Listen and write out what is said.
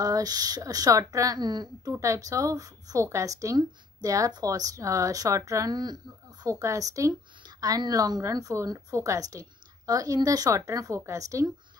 Short run, two types of forecasting. They are short run forecasting and long run forecasting. In the short run forecasting,